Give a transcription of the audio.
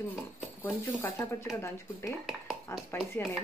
కొంచెం కచ్చాపచ్చగా దంచుకుంటే ఆ స్పైసీ అనేది.